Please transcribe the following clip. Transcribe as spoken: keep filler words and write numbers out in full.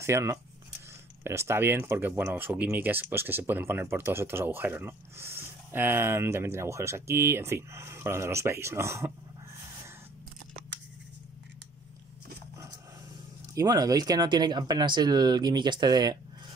¿No? Pero está bien porque, bueno, su gimmick es pues que se pueden poner por todos estos agujeros, ¿no? Eh, también tiene agujeros aquí, en fin, por donde los veis, ¿no? Y bueno, veis que no tiene apenas el gimmick este de,